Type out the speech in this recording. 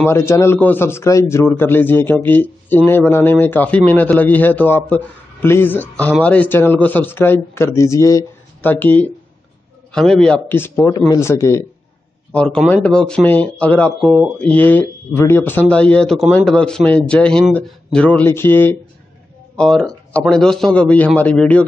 हमारे चैनल को सब्सक्राइब ज़रूर कर लीजिए, क्योंकि इन्हें बनाने में काफ़ी मेहनत लगी है। तो आप प्लीज़ हमारे इस चैनल को सब्सक्राइब कर दीजिए ताकि हमें भी आपकी सपोर्ट मिल सके। और कमेंट बॉक्स में अगर आपको ये वीडियो पसंद आई है तो कमेंट बॉक्स में जय हिंद ज़रूर लिखिए और अपने दोस्तों को भी हमारी वीडियो।